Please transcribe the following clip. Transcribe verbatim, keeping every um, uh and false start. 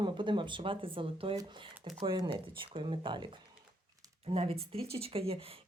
Ми будемо обшивати золотою такою ниточкою металік. Навіть стрічечка є.